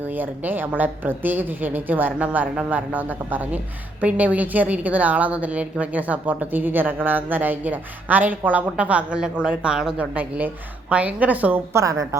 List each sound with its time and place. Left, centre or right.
0.0 s a woman's voice: right; by 9.9 s centre
10.0 s a woman's voice: right
11.7 s a woman's voice: right